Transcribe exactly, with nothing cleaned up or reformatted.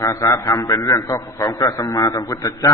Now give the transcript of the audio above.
ภาษาธรรมเป็นเรื่องของพระสัมมาสัมพุทธเจ้า